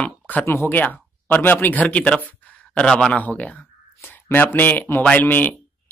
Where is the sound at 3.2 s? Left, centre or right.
Left.